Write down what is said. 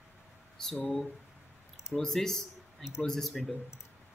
So close this and close this window.